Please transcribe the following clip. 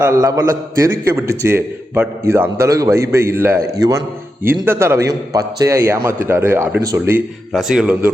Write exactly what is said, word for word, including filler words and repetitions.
லெவலில் தெறிக்க விட்டுச்சு. பட் இது அந்தளவுக்கு வைபே இல்லை. யுவன் இந்த தடவையும் பச்சையாக ஏமாத்திட்டாரு அப்படின்னு சொல்லி ரசிகர்கள் வந்து.